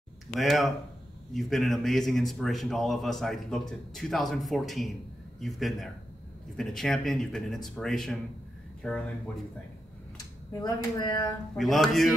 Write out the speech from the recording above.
Leah, you've been an amazing inspiration to all of us. I looked at 2014, you've been there. You've been a champion, you've been an inspiration. Carolyn, what do you think? We love you, Leah. We love you.